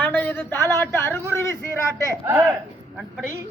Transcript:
இது தாலாட்டு அருகுருவி சீராட்டு. அப்படி.